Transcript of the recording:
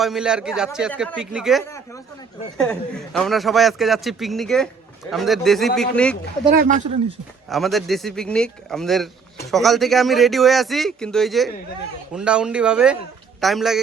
সবাই মিলে আর কি যাচ্ছি আজকে পিকনিকে। আমরা সবাই আজকে যাচ্ছি পিকনিকে, আমাদের দেশি পিকনিক। আমাদের দেশি পিকনিক। আমাদের সকাল থেকে আমি রেডি হয়ে আছি, কিন্তু এই যে হুন্ডা হুন্ডি ভাবে টাইম লাগে।